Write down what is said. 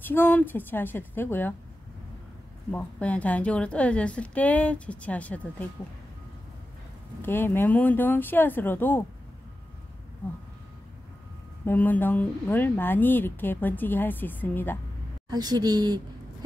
지금 채취하셔도 되고요. 뭐 그냥 자연적으로 떨어졌을 때 채취하셔도 되고, 이렇게 맥문동 씨앗으로도 맥문동을 많이 이렇게 번지게 할 수 있습니다. 확실히.